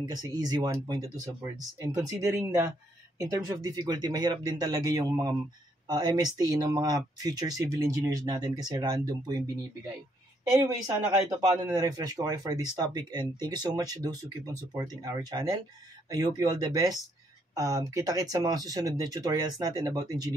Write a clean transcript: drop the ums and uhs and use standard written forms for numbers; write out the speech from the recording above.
Kasi easy 1 point ito sa boards. And considering na in terms of difficulty, mahirap din talaga yung mga MSTE ng mga future civil engineers natin kasi random po yung binibigay. Anyway, sana kahit paano na-refresh ko kayo for this topic, and thank you so much to those who keep on supporting our channel. I hope you all the best. Kita-kits sa mga susunod na tutorials natin about engineering.